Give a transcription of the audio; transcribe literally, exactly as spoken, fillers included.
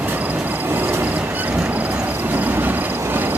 (no speech)